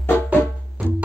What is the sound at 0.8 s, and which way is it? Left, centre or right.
Music, centre.